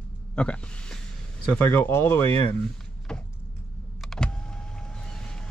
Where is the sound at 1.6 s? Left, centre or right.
Left.